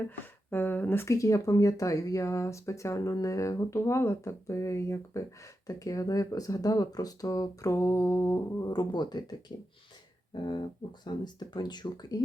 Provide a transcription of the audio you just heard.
Наскільки я пам'ятаю, я спеціально не готувала, так би, якби таке, але згадала просто про роботи такі Оксани Степанчук. І